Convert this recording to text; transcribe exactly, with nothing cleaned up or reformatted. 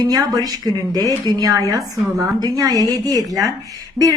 Dünya Barış Günü'nde dünyaya sunulan, dünyaya hediye edilen bir